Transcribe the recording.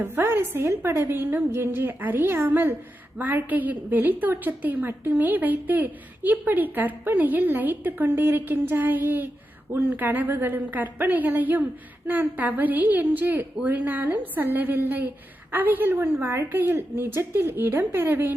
எவ்வாறு செயல்பட வேண்டும் என்று அறியாமல் வாழ்க்கையின் வெளித்தோற்றத்தை மட்டுமே வைத்து இப்படி கற்பனையில் லயித்து கொண்டிருக்கின்றாயே. உன் கனவுகளும் கற்பனைகளையும் நான் தவறு என்று ஒரு நாளும் சொல்லவில்லை. அவைகள் உன் வாழ்க்கையில் நிஜத்தில் இடம் பெற வேண்டும்.